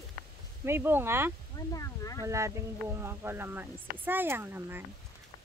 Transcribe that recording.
May bunga? Wala nga. Wala ding bunga kalamansi. Sayang naman.